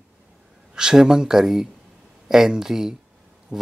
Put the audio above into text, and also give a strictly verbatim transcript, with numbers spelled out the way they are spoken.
Kshemankari, Aindri.